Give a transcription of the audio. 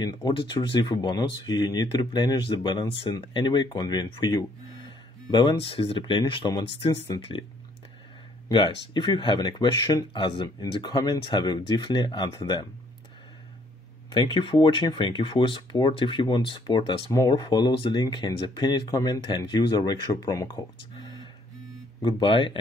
In order to receive a bonus, you need to replenish the balance in any way convenient for you. Balance is replenished almost instantly. Guys, if you have any question, ask them in the comments, I will definitely answer them. Thank you for watching, thank you for your support. If you want to support us more, follow the link in the pinned comment and use our actual promo codes. Goodbye.